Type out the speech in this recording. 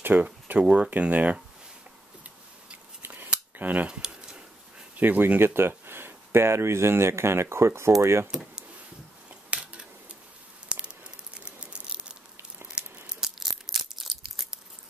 To work in there. Kind of see if we can get the batteries in there kind of quick for you.